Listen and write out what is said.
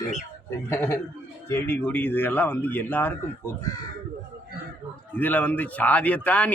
செடி கொடி இதெல்லாம் வந்து எல்லாருக்கும் பொது. இதில் வந்து சாதியத்தான்.